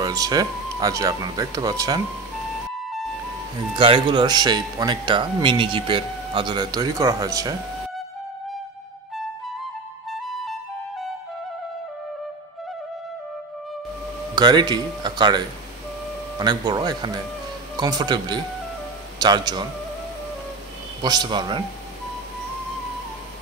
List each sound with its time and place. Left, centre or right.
0.0 s speech: centre
2.7 s music: centre
3.7 s speech: centre
10.1 s music: centre
14.3 s speech: centre
21.0 s speech: centre